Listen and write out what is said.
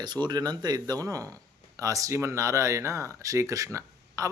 ಸೂರ್ಯನಂತೆ ಇದ್ದವನು ಆ ಶ್ರೀಮನ್ನಾರಾಯಣ ಶ್ರೀಕೃಷ್ಣ.